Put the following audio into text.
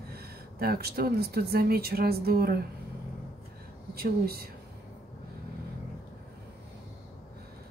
Так, что у нас тут за меч раздора? Началось.